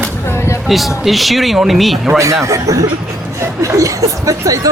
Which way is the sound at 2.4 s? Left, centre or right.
Right.